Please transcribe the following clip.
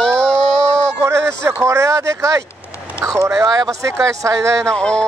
おー、これですよ。これはでかい。これはやっぱ世界最大の。